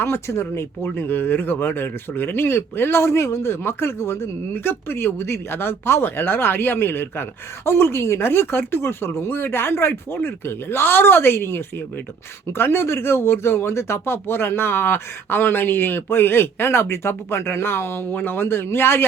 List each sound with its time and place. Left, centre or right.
0.0 s speech: left
0.9 s speech: left